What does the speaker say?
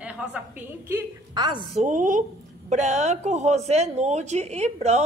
É rosa pink, azul, branco, rosé nude e